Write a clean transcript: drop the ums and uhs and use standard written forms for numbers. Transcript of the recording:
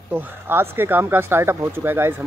तो आज के काम का स्टार्टअप हो चुका है गाइस।